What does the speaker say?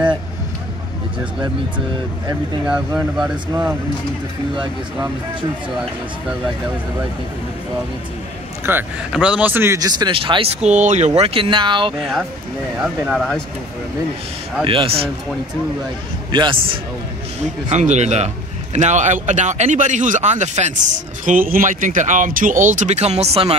It just led me to everything I've learned about Islam leads me to feel like Islam is the truth. So I just felt like that was the right thing for me to fall into. Correct. And Brother Mohsin, you just finished high school, you're working now. Man, I've been out of high school for a minute. I just turned 22 like a week or so. Alhamdulillah. Now anybody who's on the fence, who might think that, oh, I'm too old to become Muslim,